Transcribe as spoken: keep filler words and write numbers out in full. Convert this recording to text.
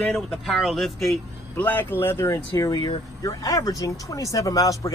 Standard with the power liftgate, black leather interior. You're averaging twenty-seven miles per